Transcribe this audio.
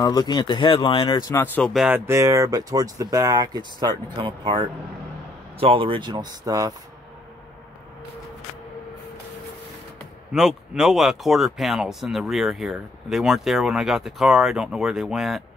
Looking at the headliner, it's not so bad there, but towards the back, it's starting to come apart. It's all original stuff. No quarter panels in the rear here. They weren't there when I got the car. I don't know where they went.